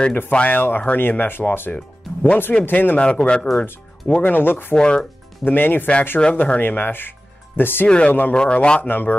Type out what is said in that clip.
To file a hernia mesh lawsuit. Once we obtain the medical records, we're going to look for the manufacturer of the hernia mesh, the serial number or lot number.